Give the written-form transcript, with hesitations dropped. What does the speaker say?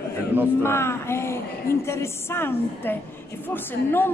Ma è interessante e forse non